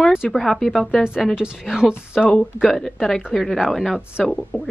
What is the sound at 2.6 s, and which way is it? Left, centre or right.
Speech, centre.